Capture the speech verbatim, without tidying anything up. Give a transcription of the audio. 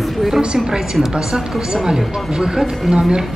Просим пройти на посадку в самолет. Выход номер.